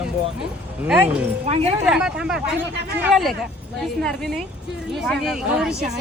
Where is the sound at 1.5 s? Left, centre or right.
Centre.